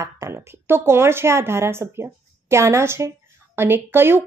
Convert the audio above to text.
લાગતા નથી. તો કોણ છે આ ધારાસભ્ય, ક્યાંના છે અને કયું